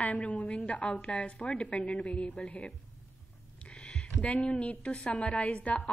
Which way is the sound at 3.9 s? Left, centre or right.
Left.